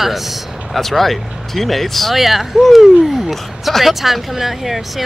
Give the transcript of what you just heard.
That's right. Teammates. Oh yeah. Woo! It's a great time coming out here, seeing